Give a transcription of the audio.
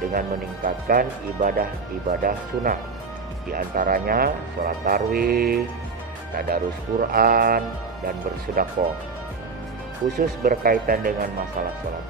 Dengan meningkatkan ibadah-ibadah sunnah, di antaranya sholat tarwih, tadarus Quran, dan bersedekah. Khusus berkaitan dengan masalah sholat.